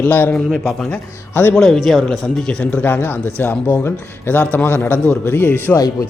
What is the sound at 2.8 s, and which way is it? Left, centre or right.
A man's voice, left.